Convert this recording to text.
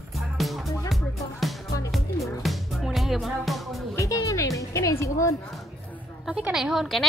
Hơi hắc rồi con. Con này con thích mùi. Mùi này được không? Cái này này, cái này dịu hơn. Tao thích cái này hơn, cái này.